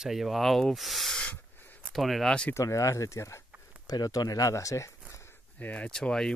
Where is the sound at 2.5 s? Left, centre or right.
Left.